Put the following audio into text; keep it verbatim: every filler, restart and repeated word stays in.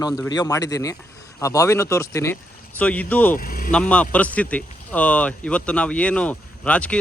ಒಂದು ವಿಡಿಯೋ ಮಾಡಿದ್ದೀನಿ, ಆ ಬಾವಿನೂ ತೋರಿಸ್ತೀನಿ. ಸೊ ಇದು ನಮ್ಮ ಪರಿಸ್ಥಿತಿ. ಆ, ಇವತ್ತು ನಾವು ಏನು ರಾಜಕೀಯ.